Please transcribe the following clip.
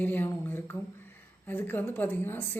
ஏரியான்னு ஒன்று இருக்கும். அதுக்கு வந்து பார்த்திங்கன்னா.